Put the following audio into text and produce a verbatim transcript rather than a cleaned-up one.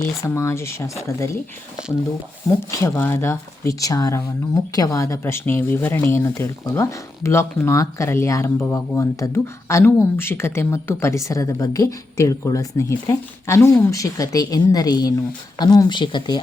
ಸಮಾಜಶಾಸ್ತ್ರದಲ್ಲಿ ಒಂದು ಮುಖ್ಯವಾದ ವಿಚಾರವನ್ನು, ಮುಖ್ಯವಾದ ಪ್ರಶ್ನೆಯ ವಿವರಣೆಯನ್ನು ತಿಳ್ಕೊಳ್ಳುವ. ಬ್ಲಾಕ್ ನಾಲ್ಕರಲ್ಲಿ ಆರಂಭವಾಗುವಂಥದ್ದು ಅನುವಂಶಿಕತೆ ಮತ್ತು ಪರಿಸರದ ಬಗ್ಗೆ ತಿಳ್ಕೊಳ್ಳುವ ಸ್ನೇಹಿತರೆ. ಅನುವಂಶಿಕತೆ ಎಂದರೆ ಏನು? ಅನುವಂಶಿಕತೆ.